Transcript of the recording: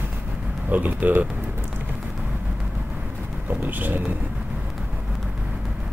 Oh gitu. Keputusan ini.